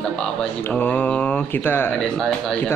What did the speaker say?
Ndak apa-apa ji. Oh, kita Desa saja. Kita.